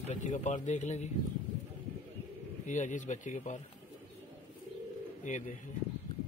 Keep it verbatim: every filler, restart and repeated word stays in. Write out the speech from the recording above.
बच्चे का पार देख लें जी, ये है जी इस बच्चे के पार, ये देख लें।